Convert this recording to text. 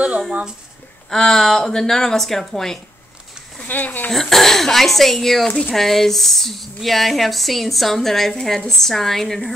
Little Mom. Well, then none of us get a point. I say you because, yeah, I have seen some that I've had to sign and